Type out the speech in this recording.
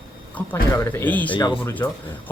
Company라 그래서 AEC라고 AEC. 부르죠. 예.